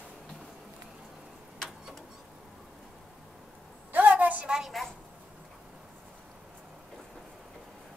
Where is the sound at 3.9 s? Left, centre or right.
Right.